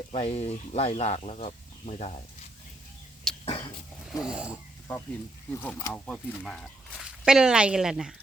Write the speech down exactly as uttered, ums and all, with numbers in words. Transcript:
ไปไล่ลากแล้วก็ไม่ได้ นี่ป้าพินที่ผมเอาป้าพินมา เป็นไรล่ะน่ะ